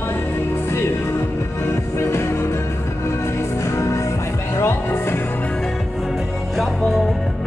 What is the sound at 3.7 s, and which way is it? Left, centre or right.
Music, left.